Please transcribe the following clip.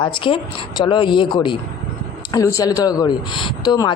আজকে চলো ইয়ে করি, লুচি আলু তরকারি করি। তো।